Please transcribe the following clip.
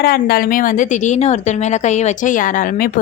யாராக இருந்தாலுமே வந்து திடீர்னு ஒருத்தர் மேலே கையை வச்சா யாராலுமே.